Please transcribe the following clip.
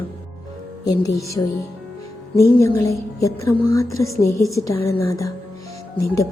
എന്റെ ഈശോയെ, നീ ഞങ്ങളെ എത്രമാത്രം സ്നേഹിച്ചിട്ടാണ് നാഥ നിന്റെ.